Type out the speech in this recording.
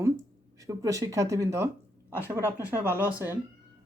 সুপ্রিয় শিক্ষার্থীবৃন্দ, আশা করি আপনার সবাই ভালো আছেন।